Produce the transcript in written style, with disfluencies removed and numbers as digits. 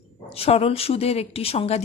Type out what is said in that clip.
সরল সুদের একটি সংজ্ঞা।